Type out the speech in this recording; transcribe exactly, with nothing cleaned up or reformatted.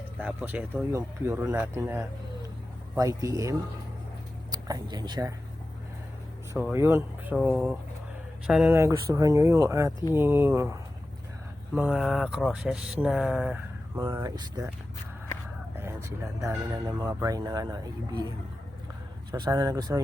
Tapos ito yung pure natin na Y T M. Andyan siya. So yun. So sana nagustuhan nyo yung ating mga crosses na mga isda. Ayan sila. Ang dami na ng mga fry ng ano, A B M. So sana nagustuhan.